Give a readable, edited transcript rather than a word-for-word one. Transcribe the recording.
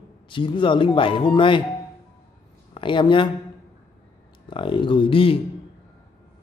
9 giờ 07 hôm nay anh em nhé. Đấy, gửi đi.